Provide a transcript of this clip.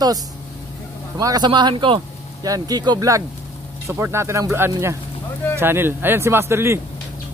Tos. Sa mga kasamahan ko. Yan, Kiko Vlog. Support natin ang ano niya, channel. Ayan si Master Lee.